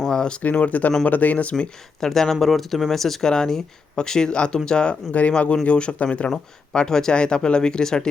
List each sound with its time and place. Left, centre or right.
0.0 s speech: centre
0.4 s speech: left
1.5 s speech: centre
6.3 s speech: centre